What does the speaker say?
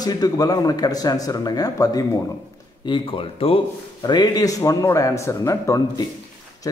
C2க்கு பதிலாக நம்மளுக்கு கிடைச்ச ஆன்சர் என்னங்க? 13 equal to radius 1ஓட answer என்ன? 20.